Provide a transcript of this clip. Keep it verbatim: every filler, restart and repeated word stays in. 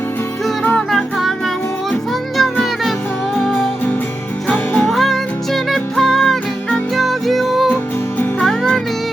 그러나 강한 성령 안에서 견고한 진을 파는 강력이요 강한.